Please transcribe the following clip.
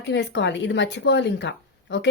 వేసుకోవాలి, ఇది మర్చిపోవాలి ఇంకా. ఓకే.